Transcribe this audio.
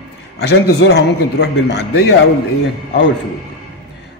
عشان تزورها ممكن تروح بالمعدية أو الايه أو الفلوكة.